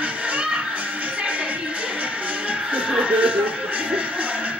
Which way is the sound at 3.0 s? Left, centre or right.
Right.